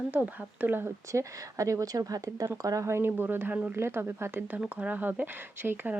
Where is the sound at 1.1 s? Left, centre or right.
Right.